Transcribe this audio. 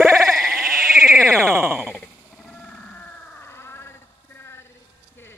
Bam!